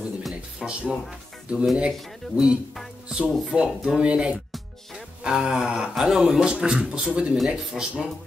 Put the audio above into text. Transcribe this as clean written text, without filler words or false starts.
Domenech. Franchement, Domenech, oui. Sauvons Domenech. Ah non, mais moi je pense que pour sauver Domenech, franchement,